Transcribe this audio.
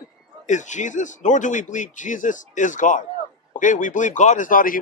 is Jesus, nor do we believe Jesus is God. Okay, we believe God is not a human.